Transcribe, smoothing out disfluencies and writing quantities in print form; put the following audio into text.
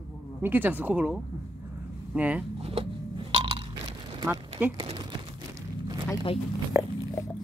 ミケちゃんそころねえ。待って。はいはい。